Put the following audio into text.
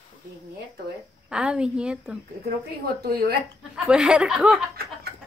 Bisnieto, ¿eh? Ah, bisnieto. Creo que hijo tuyo, ¿eh? Puerco.